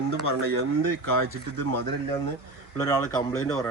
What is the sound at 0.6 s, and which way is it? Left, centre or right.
Speech, right.